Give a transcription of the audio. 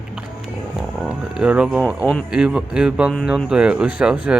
여러분, 이번 연도에 으쌰으쌰.